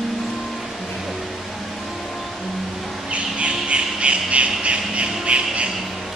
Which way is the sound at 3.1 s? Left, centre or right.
Right.